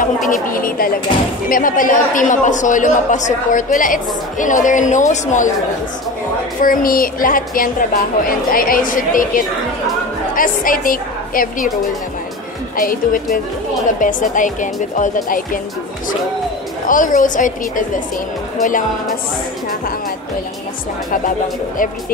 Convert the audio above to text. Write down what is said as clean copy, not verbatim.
Akong pinipili talaga. May mapa-love team, mapa-solo, mapa-support. Wala, there are no small roles. For me, lahat yan trabaho and I should take it as I take every role naman. I do it with the best that I can, with all that I can do. So, all roles are treated the same. Walang mas nakakaangat, walang mas nakakababang role. Everything.